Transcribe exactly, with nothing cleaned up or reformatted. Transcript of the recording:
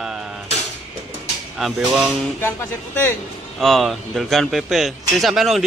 Ambe wong Degan Pasir Putih. Oh, Delgan P P. Sing sampean wong.